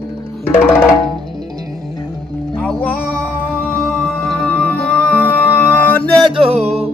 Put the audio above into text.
Awɔ, ne don.